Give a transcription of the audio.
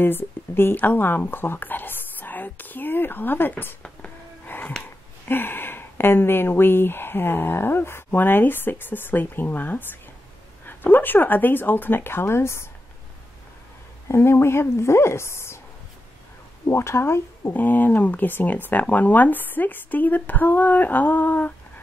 Is the alarm clock. That is so cute. I love it. And then we have 186, the sleeping mask. I'm not sure, are these alternate colors? And then we have this. What are you? And I'm guessing it's that one. 160, the pillow. Ah.